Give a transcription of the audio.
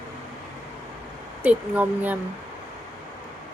ติดงอมแงม